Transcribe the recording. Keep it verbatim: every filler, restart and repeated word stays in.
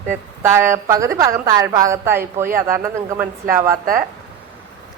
പകുതി ഭാഗം താഴ്ഭാഗത്തായി പോയി, അതാണ് നിങ്ങൾക്ക് മനസ്സിലാവാത്ത.